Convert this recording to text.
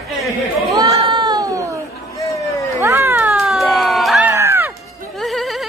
Wow! Wow! Ah!